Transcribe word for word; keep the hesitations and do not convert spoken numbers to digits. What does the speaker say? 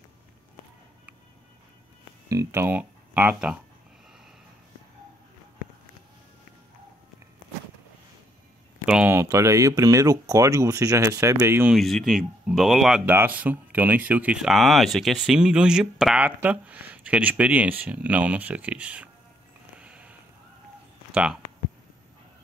Então, ah, tá. Pronto, olha aí, o primeiro código, você já recebe aí uns itens boladaço, que eu nem sei o que é isso. Ah, isso aqui é cem milhões de prata. Isso aqui é de experiência. Não, não sei o que é isso. Tá.